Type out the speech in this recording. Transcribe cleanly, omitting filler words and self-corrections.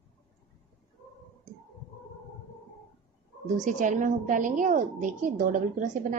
दूसरी चैन में हुक डालेंगे और देखिए 2 डबल क्रोशिया बना।